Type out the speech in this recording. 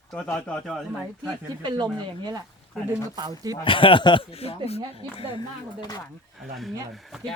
ต่อ สมัยที่จิ๊บเป็นลมเนี่ยอย่างนี้แหละกูดึงกระเป๋าจิ๊บ จิ๊บอย่างเงี้ยจิ๊บเดินหน้ากูเดินหลัง อย่างเงี้ยจิ๊บ